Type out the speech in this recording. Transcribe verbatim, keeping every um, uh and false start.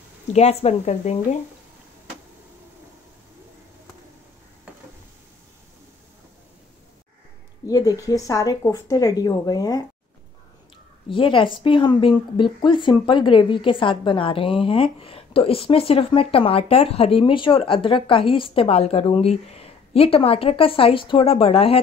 Gas बंद कर देंगे। ये देखिए सारे कोफ्ते रेडी हो गए हैं। ये रेसिपी हम बिल्कुल सिंपल ग्रेवी के साथ बना रहे हैं, तो इसमें सिर्फ मैं टमाटर, हरी मिर्च और अदरक का ही इस्तेमाल करूँगी। ये टमाटर का साइज़ थोड़ा बड़ा है।